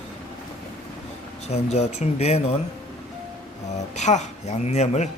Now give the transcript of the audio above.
자, 이제 준비해 놓은 파 양념을.